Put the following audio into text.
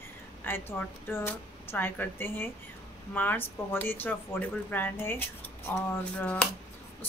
I thought try करते हैं। Mars बहुत ही अच्छा अफोर्डेबल ब्रांड है और।